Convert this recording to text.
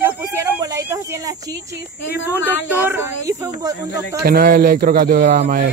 Nos pusieron voladitos así en las chichis. Y fue un doctor. Y fue un doctor. Que no es electrocardiograma.